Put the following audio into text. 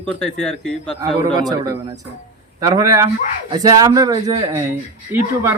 করতেছি আর কি, বাচ্চা উঠাবো আবারও বাচ্চা আর কি। উঠাবেন। আচ্ছা, তারপরে আচ্ছা, আপনার ওই যে ইউটিউব আর।